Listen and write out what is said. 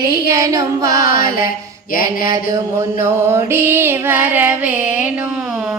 செழியனும் வாழ எனது முன்னோடி வரவேணும்.